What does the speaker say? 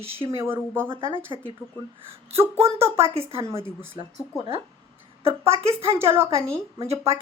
सीमेवर उभा होता ना छाती ठोकून, चुकून तो पाकिस्तानमध्ये घुसला, चुकून. तर पाकिस्तानच्या लोकांनी म्हणजे.